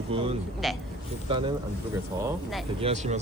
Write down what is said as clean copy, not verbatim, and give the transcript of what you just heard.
분 네. 일단은 안쪽에서 네. 대기하시면서.